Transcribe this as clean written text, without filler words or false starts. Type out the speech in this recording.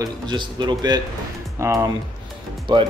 Just a little bit. But